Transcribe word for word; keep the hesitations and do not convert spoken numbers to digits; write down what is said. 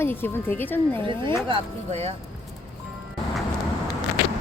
할머니 기분 되게 좋네. 그래서 여가 아픈 거야.